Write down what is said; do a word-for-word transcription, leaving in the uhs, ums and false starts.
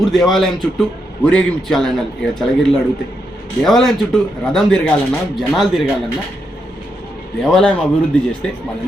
ఊరు దేవాలయం చుట్టూ ఊరేగించాలన్న ఇక్కడ చలగిరిలో అడిగితే దేవాలయం చుట్టూ రథం తిరగాలన్నా, జనాలు తిరగాలన్నా దేవాలయం అభివృద్ధి చేస్తే మన.